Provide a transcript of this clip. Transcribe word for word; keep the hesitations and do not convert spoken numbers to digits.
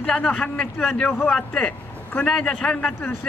膝の半月は両方あって、この間さんがつの末。